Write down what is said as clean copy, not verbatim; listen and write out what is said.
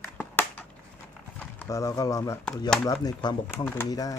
แล้วเราก็ยอมรับในความบกพร่องตรงนี้ได้